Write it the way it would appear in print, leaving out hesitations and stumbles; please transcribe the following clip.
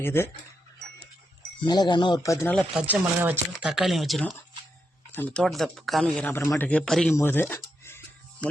இது மிளகானா ஒரு 10 நாளில் பச்சை மிளகா வச்சிடும், தக்காளியும் வச்சிடும். நம்ம தோட்டத்தை காமிக்கிறோம் அப்புறமாட்டுக்கு பறிக்கும் போது.